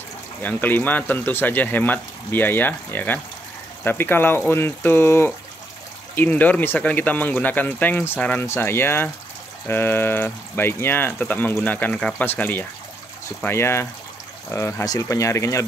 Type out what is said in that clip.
Yang kelima tentu saja hemat biaya, ya kan. Tapi kalau untuk indoor misalkan kita menggunakan tank, saran saya baiknya tetap menggunakan kapas kali ya, supaya hasil penyaringannya.